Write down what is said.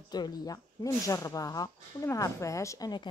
ردوا عليا اللي مجرباها واللي ما عارفاهاش. أنا.